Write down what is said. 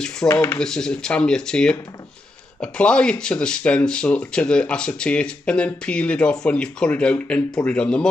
Frog, this is a Tamiya tape. Apply it to the stencil, to the acetate, and then peel it off when you've cut it out and put it on the model.